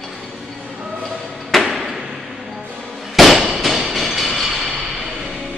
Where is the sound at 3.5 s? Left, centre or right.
Centre.